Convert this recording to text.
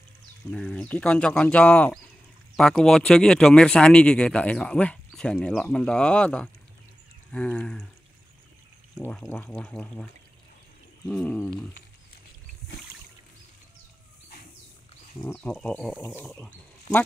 Nah, iki kanca-kanca Pakuwojo iki ya do mirsani iki ketoke kok. Wah, jan elok men to. Nah. Wah, wah, wah, wah, wah. Oh.